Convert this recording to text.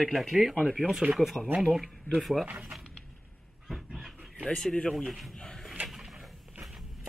Avec la clé en appuyant sur le coffre avant, donc deux fois. Et là, il s'est déverrouillé.